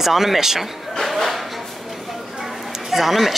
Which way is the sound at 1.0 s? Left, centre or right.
Centre.